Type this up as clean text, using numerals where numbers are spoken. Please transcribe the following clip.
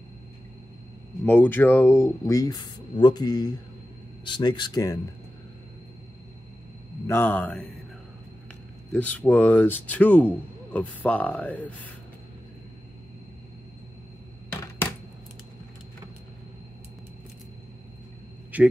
Mojo Leaf Rookie Snakeskin. 9. This was 2 of 5.